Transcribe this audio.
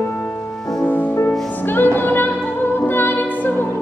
Skuggorna hotar din sol.